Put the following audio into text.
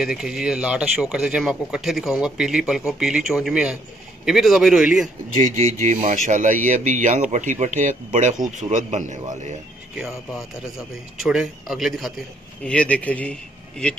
ये देखिए जी, ये लाटा शो करते हैं, मैं आपको इकट्ठे दिखाऊंगा। पीली पलकों, पीली चोंच में है। ये भी रजा भाई रोहिली है। जी जी जी माशाल्लाह, ये अभी यंग पट्टी पट्टे बड़े खूबसूरत बनने वाले हैं। क्या बात है रजा भाई, छोड़े अगले दिखाते हैं। ये देखे जी, ये।